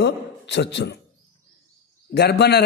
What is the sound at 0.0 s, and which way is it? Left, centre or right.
Speech, left.